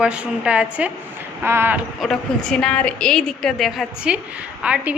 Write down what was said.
ওয়াশরুমটা আছে, আর ওটা খুলছি না। আর এই দিকটা দেখাচ্ছি। আর টিভি।